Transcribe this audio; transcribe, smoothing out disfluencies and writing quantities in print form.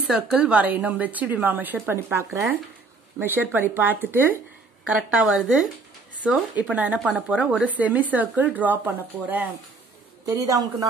Circle வரையணும். வச்சு இப்படி நான் மெஷர் பண்ணி பார்க்குறேன். மெஷர் பண்ணி பார்த்துட்டு கரெக்டாக வருது. ஸோ இப்போ நான் என்ன பண்ண போறேன், ஒரு semi circle draw பண்ண போறேன். தெரியுதா உங்களுக்கு?